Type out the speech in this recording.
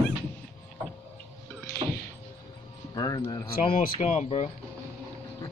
Burn that 100. It's almost gone, bro.